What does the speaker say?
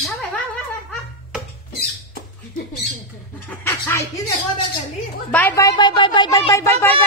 Ahí dejó de salir. Bye, bye, bye, bye, bye, bye, bye, bye, bye.